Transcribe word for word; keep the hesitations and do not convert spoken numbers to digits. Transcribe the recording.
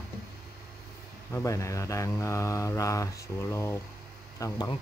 Máy bay này là đang uh, ra solo, đang bắn.